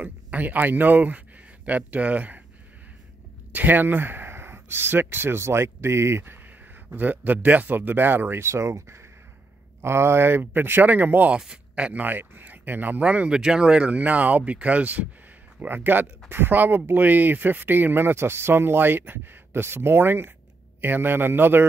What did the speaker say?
I know that 10, 6 is like the death of the battery. So I've been shutting them off at night, and I'm running the generator now because I got probably 15 minutes of sunlight this morning, and then another